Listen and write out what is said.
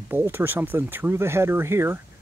Bolt or something through the header here.